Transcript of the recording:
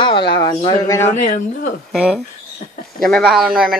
A las 9 menos. Ronroneando. ¿Eh? Yo me bajo a las 9 menos.